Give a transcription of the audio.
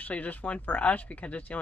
Actually, just one for us because it's the only